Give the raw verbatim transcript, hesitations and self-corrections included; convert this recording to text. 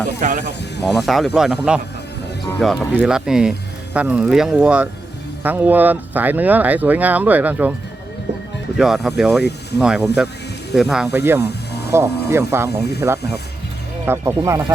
ตรวจเช้าแล้วครับ หมอมาซาวเรียบร้อยนะครับเนาะ สุดยอดครับพี่วิรัตนี่ท่านเลี้ยงวัว ทั้งวัวสายเนื้อสายสวยงามด้วยท่านผู้ชม สุดยอดครับเดี๋ยวอีกหน่อยผมจะเดินทางไปเยี่ยมคอกเยี่ยมฟาร์มของพี่วิรัตนะครับ ครับขอบคุณมากนะครับ